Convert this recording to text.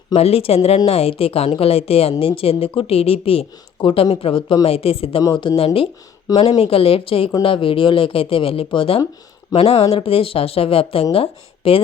మళ్ళీ చంద్రన్న అయితే కానుకలు అయితే అందించేందుకు టీడీపీ కూటమి ప్రభుత్వం అయితే సిద్ధమవుతుందండి. మనం ఇక లేట్ చేయకుండా వీడియోలోకైతే వెళ్ళిపోదాం. మన ఆంధ్రప్రదేశ్ రాష్ట్ర వ్యాప్తంగా పేద